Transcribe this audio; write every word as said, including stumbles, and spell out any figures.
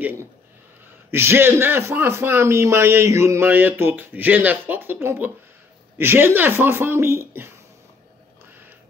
G neuf en famille, manyen youn, manyen tout. G neuf, oh, fout mon. G neuf en famille.